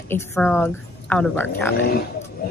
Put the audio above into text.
A frog out of our cabin.